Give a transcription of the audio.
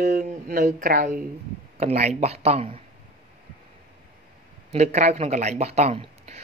ងនៅក្រៅកន្លែងបោះតង់ នៅក្រៅក្នុងកន្លែងបោះតង់។